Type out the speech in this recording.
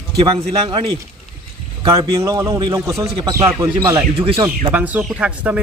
Kevangjilang arni Karbi Anglong alongri along kosonsi kepaklar ponji ma la education labangso aphuthak sitame.